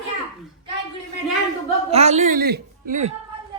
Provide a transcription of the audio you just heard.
हा, ली ली ली.